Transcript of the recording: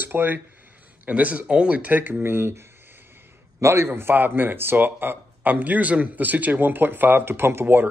Display, and this has only taken me not even 5 minutes. So I'm using the Sicce 1.5 to pump the water